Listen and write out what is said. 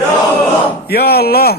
Ya Allah.